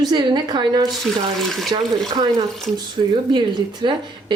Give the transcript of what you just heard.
Üzerine kaynar su ilave edeceğim. Böyle kaynattım suyu 1 litre.